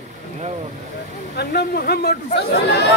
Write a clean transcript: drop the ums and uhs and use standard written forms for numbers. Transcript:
Annabi Muhammadu.